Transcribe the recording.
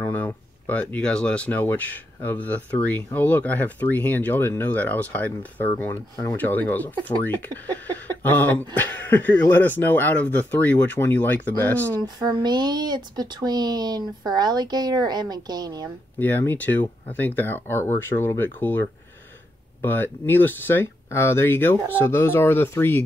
Don't know. But you guys let us know which of the three. Oh, look, I have three hands. Y'all didn't know that. I was hiding the third one. I don't want y'all to think I was a freak. Let us know out of the three which one you like the best. For me, it's between Feraligatr and Meganium. Yeah, me too. I think the artworks are a little bit cooler. But needless to say, there you go. So those are the three you